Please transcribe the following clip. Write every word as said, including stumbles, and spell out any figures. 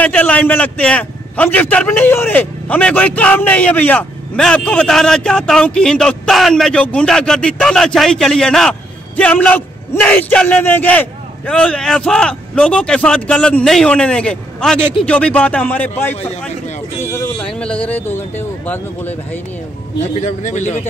घंटे लाइन में लगते हैं, हम डिस्टर्ब नहीं हो रहे, हमें कोई काम नहीं है भैया। मैं आपको बताना चाहता हूं कि हिंदुस्तान में जो गुंडागर्दी तानाशाही चली है ना, ये हम लोग नहीं चलने देंगे, ऐसा लोगों के साथ गलत नहीं होने देंगे। आगे की जो भी बात है हमारे भाई सरपंच। सर, वो लाइन में लगे रहे दो घंटे, वो बाद में बोले भाई नहीं है। एफिडेविट नहीं मिला।